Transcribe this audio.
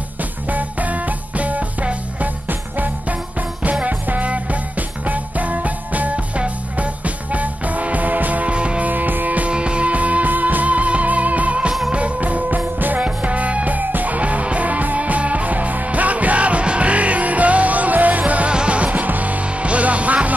I got a mean old lady with a hot.